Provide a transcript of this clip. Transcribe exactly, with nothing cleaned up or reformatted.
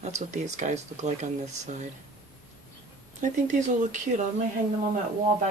That's what these guys look like on this side. I think these will look cute. I might hang them on that wall back.